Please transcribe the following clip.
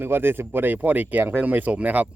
นึกว่าจะสิบ่ได้พ่อได้แกงใส่หน่อไม้ส้มนะครับ